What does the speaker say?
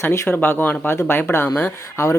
சனீஸ்வர பகவானை பார்த்து பயப்படாமல் அவர்.